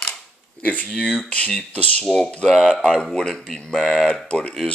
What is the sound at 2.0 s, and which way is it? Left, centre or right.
Speech, centre.